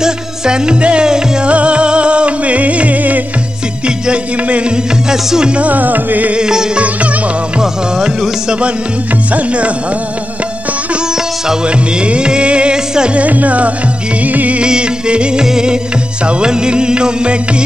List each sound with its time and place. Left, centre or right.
0.0 s music: right
3.8 s music: right
5.1 s music: centre
5.5 s music: right
6.3 s music: centre
9.3 s music: right
11.6 s music: right
13.1 s music: right
14.6 s music: right